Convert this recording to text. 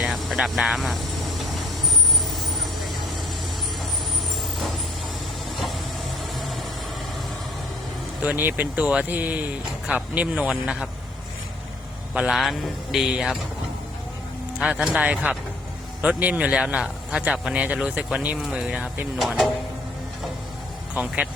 นะครับระดับน้ำอ่ะ ตัวนี้เป็นตัวที่ขับนิ่มนวลนะครับ balance ดีครับ ถ้าท่านใดขับ รถนิ่มอยู่แล้วนะถ้าจับคันนี้จะรู้สึกว่านิ่มมือนะครับ นิ่มนวล ของแคท